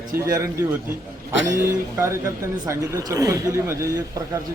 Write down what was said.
ची गॅरंटी होती आणि कार्यकर्त्यांनी सांगितलं चप्पल गेली म्हणजे एक प्रकारची.